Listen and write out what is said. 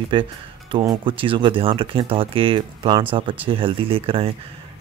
पे, तो कुछ चीज़ों का ध्यान रखें ताकि प्लांट्स आप अच्छे हेल्दी लेकर आएँ।